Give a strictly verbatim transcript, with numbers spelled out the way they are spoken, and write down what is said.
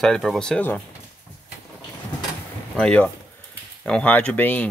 Ele pra vocês, ó. Aí, ó. É um rádio bem